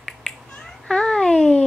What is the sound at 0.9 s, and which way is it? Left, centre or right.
Speech, centre.